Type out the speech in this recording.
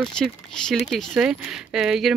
Çift kişilik ise 20.